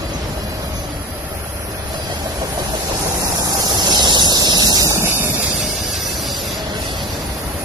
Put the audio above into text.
(no speech)